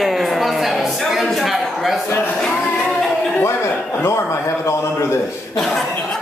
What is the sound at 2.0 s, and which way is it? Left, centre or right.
Speech, left.